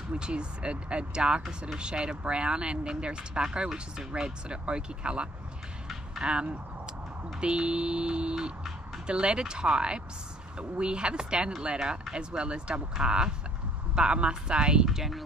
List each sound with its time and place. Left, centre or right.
0.1 s speech: right
14.9 s speech: centre